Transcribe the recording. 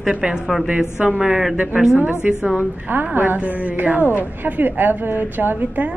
Depends for the summer, depends on the season, weather. Cool. Have you ever joined with them?